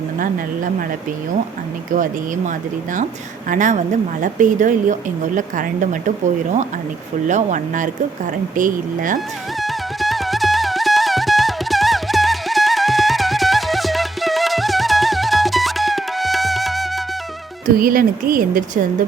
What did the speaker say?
நல்லா மழை பெய்யும். அன்றைக்கும் அதே மாதிரி தான். ஆனால் வந்து மழை பெய்யுதோ இல்லையோ எங்கள் ஊரில் கரண்ட்டு மட்டும் போயிடும். அன்றைக்கி ஃபுல்லாக 1 ஹவருக்கு கரண்ட்டே இல்லை. துயிலனுக்கு எந்திரிச்சு வந்து.